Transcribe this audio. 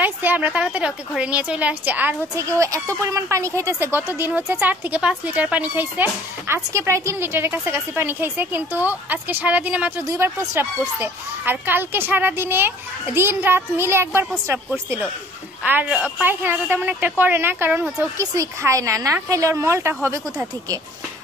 আমরা তাড়াতাড়ি ওকে ঘরে নিয়ে চলে আসছি। আর হচ্ছে কি ও এত পরিমাণ পানি খাইতেছে, গত দিন হচ্ছে 4 থেকে 5 লিটার পানি খাইছে, আজকে প্রায় 3 লিটারের কাছাকাছি পানি খাইছে। কিন্তু আজকে সারাদিনে মাত্র 2বার প্রস্রাব করছে, আর কালকে সারাদিনে দিন রাত মিলে একবার প্রস্রাব করছিল। আর পায়খানা তো তেমন একটা করে না, কারণ হচ্ছে ও কিছুই খায় না, না খাইলে ওর মলটা হবে কোথা থেকে।